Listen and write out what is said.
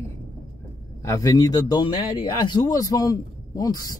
Avenida Dom Nery, as ruas vão.